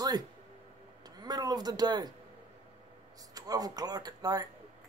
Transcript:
The middle of the day. It's 12 o'clock at night.